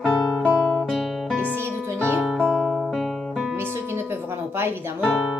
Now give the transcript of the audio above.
Essayez de tenir, mais ceux qui ne peuvent vraiment pas, évidemment,